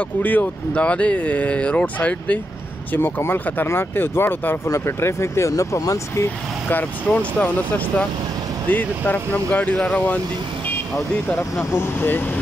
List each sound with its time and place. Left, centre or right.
0.2 s speech: left
2.9 s speech: left
4.6 s speech: left
6.7 s speech: left
11.3 s speech: left